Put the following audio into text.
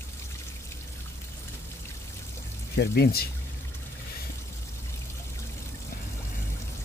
Fierbinți.